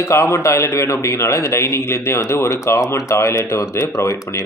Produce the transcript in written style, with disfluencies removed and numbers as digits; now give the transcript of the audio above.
Common toilet வேணும் அப்படிங்கிறனால இந்த டைனிங்லேருந்தே வந்து ஒரு காமன் டாய்லெட் வந்து ப்ரொவைட் பண்ணியிருக்கோம்.